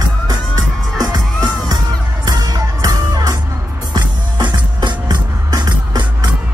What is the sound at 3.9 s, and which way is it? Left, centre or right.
Music, right.